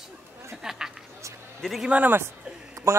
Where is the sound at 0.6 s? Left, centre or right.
Centre.